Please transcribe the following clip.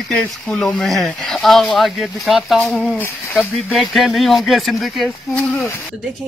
के स्कूलों में है। आओ आगे दिखाता हूँ, कभी देखे नहीं होंगे सिंध के स्कूल। तो देखें।